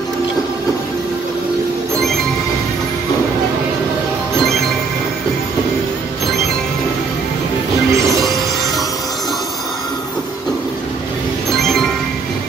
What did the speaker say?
(no speech)